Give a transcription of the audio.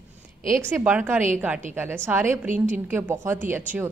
एक से बढ़कर एक आर्टिकल है, सारे प्रिंट इनके बहुत ही अच्छे होते।